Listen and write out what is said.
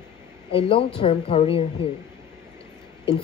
A long-term career here. In